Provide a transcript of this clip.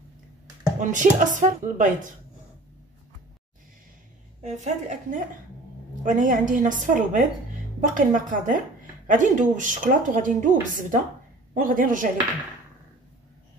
ونمشي لاصفر البيض. في هذا الأثناء وانايا عندي هنا صفر البيض، باقي المقادير. غادي ندوب الشوكولاط وغادي ندوب الزبدة وغادي نرجع لكم.